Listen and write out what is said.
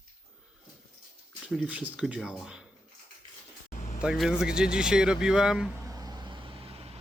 Czyli wszystko działa. Tak więc gdzie dzisiaj robiłem?